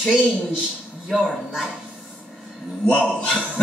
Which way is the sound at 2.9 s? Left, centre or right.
Left.